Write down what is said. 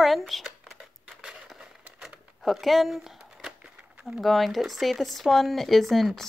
Orange, hook in. I'm going to see this one isn't